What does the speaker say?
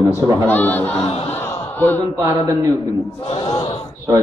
সুবহানাল্লাহ। কয়জন পাহারাদার নিয়োগ দিব?